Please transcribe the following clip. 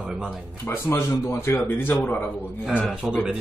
얼마나 있나요? 말씀하시는 동안 제가 메디잡으로 알아보거든요. 네, 저도.